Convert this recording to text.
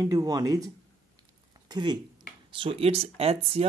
Into 1 is 3. So its HCF.